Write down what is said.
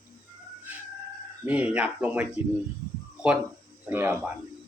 มียักษ์ลงมากินคนสัญญาบัน